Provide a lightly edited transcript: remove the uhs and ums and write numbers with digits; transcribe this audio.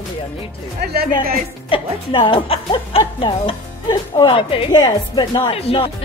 Be on YouTube. I love you guys. What? No. No. Well, yes, but not.